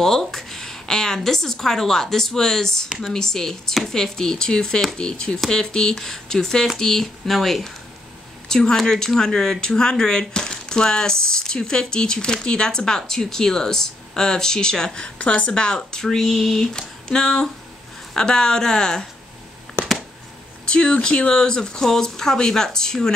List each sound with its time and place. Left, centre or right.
0.0 s speech: centre
15.1 s speech: left
15.5 s speech: centre
20.6 s speech: centre